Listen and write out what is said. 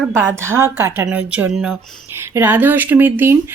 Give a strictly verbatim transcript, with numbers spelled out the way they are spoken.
বাধা কাটানোর জন্য রাধা অষ্টমীর দিন।